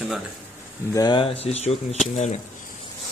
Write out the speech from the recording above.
Начинали. Да, все с чего-то начинали.